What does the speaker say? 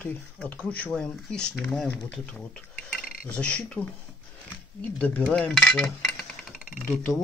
Откручиваем и снимаем вот эту вот защиту и добираемся до того.